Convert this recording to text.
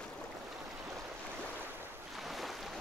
(no speech)